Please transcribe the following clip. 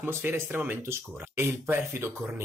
Atmosfera estremamente oscura. E il perfido Cornelio.